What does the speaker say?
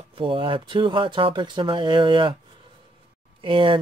For I have two Hot Topics in my area, and